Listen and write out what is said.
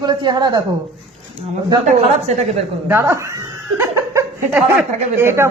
চেহারা দেখো, দেখো। খারাপ সেটাকে বের করবে। দাঁড়া, এটা।